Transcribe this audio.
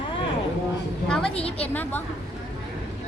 เอาวันที่21มาบ่